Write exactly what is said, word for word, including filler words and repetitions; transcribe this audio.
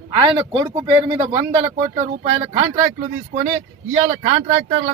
ఆయన కొడుకు పేరు మీద వందల కోట్ల రూపాయల కాంట్రాక్టులు తీసుకొని ఇవాళ కాంట్రాక్టర్ల.